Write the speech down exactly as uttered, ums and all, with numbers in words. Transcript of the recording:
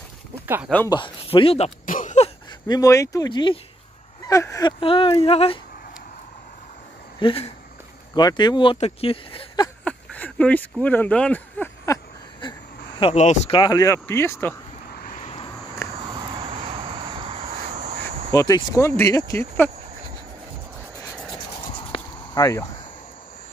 Caramba, frio da porra. Me molhei tudinho. Ai, ai. Agora tem um outro aqui. No escuro andando. Olha lá os carros ali, a pista. Vou ter que esconder aqui. Aí, ó.